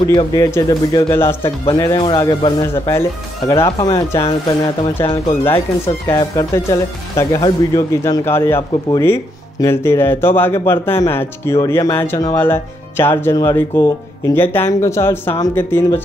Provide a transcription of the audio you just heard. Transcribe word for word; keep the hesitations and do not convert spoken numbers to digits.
पूरी अपडेट चाहिए तो वीडियो के लास्ट तक बने रहें। और आगे बढ़ने से पहले अगर आप हमारे चैनल पर नए हैं तो हमारे चैनल को like and subscribe करते चले ताकि हर वीडियो की जानकारी आपको पूरी मिलती रहे। तो अब आगे बढ़ते हैं मैच की ओर। यह मैच होने वाला है चार जनवरी को इंडिया टाइम के अनुसार शाम के तीन बजे।